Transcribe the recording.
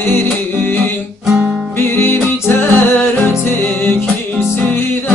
Biri biter ötekisi.